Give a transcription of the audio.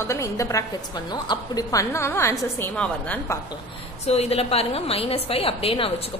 முதல்ல இந்த ப்ராக்கெட்ஸ் பண்ணோம். அப்படி பண்ணாலும் ஆன்சர் சேமாக வருதான்னு பார்க்கலாம். ஸோ இதில் பாருங்க, -5 அப்படியே நான் வச்சுக்க.